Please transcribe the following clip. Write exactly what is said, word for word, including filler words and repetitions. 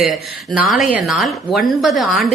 நாளைய நாள் ஒன்பது ஆண்டு.